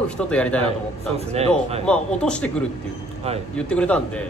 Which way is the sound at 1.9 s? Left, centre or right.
Centre.